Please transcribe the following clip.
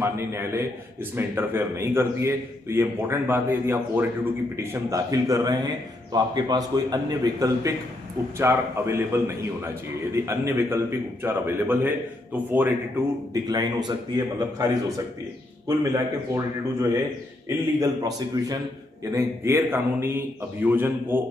माननीय न्यायालय इसमें इंटरफेयर नहीं करती है। तो ये इंपॉर्टेंट बात है, यदि आप 482 की पिटीशन दाखिल कर रहे हैं तो आपके पास कोई अन्य वैकल्पिक उपचार अवेलेबल नहीं होना चाहिए। यदि अन्य वैकल्पिक उपचार अवेलेबल है तो 482 डिक्लाइन हो सकती है, मतलब खारिज हो सकती है। कुल मिला के 482 जो है इलीगल प्रोसिक्यूशन यानी गैर कानूनी अभियोजन को